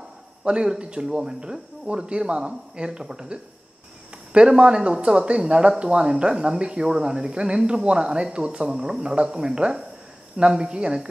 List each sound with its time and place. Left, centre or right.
0.4 s speech: centre